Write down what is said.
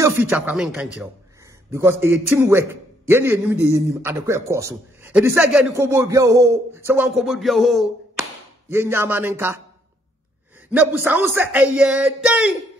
Feature kwa menka nkyerɛ wo because ɛyɛ team work. Yɛne yɛnim deɛ yɛnim adekɔ ɛkɔɔ so. Ɛdi sɛ gɛ ne kɔbɔ dua wɔ hɔ sɛ wankɔbɔ dua wɔ hɔ, yɛnya ama ne nka. Na busa ho sɛ ɛyɛ dɛn.